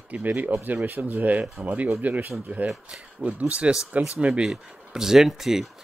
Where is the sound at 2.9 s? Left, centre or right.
Right.